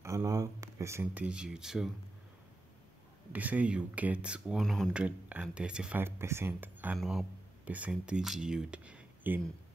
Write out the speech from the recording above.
Annual percentage yield. So they say you get 135% annual percentage yield in.